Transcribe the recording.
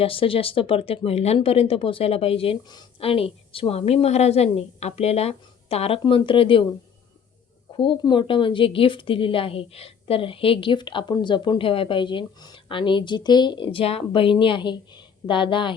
जास्तीत जास्त प्रत्येक महिलांपर्यंत पोचायला पाहिजे. आणि स्वामी महाराजांनी आपल्याला तारक मंत्र देऊन खूप मोठं म्हणजे गिफ्ट दिलेलं आहे. तर हे गिफ्ट आपण जपून ठेवायला पाहिजे. आणि जिथे ज्या बहिणी आहे, दादा आहे.